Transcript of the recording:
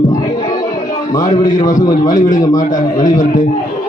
மாடு பிடிக்கிற பசங்க கொஞ்சம் வழி விடுங்க, மாட்டை வழி விட்டு.